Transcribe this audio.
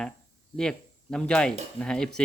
เรียกน้ำย่อยนะฮะ FC